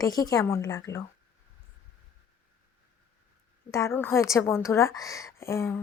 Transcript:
দেখি কেমন লাগলো। দারুণ হয়েছে বন্ধুরা।